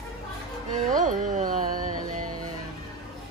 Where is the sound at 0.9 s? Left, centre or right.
Right.